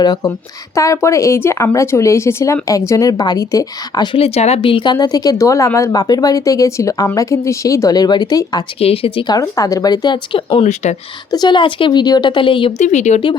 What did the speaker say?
রকম। তারপরে এই যে আমরা চলে এসেছিলাম একজনের বাড়িতে। আসলে যারা বিলকান্দা থেকে দল আমার বাপের বাড়িতে গেছিলো, আমরা কিন্তু সেই দলের বাড়িতেই আজকে এসেছি, কারণ তাদের বাড়িতে আজকে অনুষ্ঠান। তো চলো আজকে ভিডিওটা তাহলে এই অবধি। ভিডিওটি।